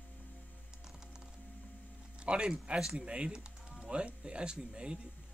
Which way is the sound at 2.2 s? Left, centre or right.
Centre.